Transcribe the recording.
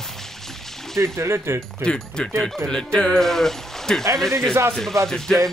Everything is awesome about this game.